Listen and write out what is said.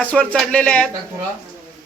गॅसवर चढलेले आहेत.